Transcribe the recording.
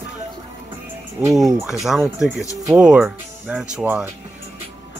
Ooh, because I don't think it's 4. That's why.